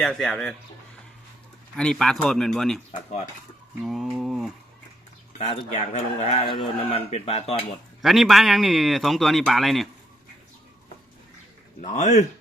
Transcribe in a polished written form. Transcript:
อย่างแสบเลย อันนี้ปลาทอดเหมือนบ่นี่ ปลาทอด โอ้ ปลาทุกอย่างถ้าลงกระทะแล้วโดนน้ำมันเป็นปลาทอดหมด อันนี้ปลาอย่างนี่สองตัวนี่ปลาอะไรเนี่ย น้อย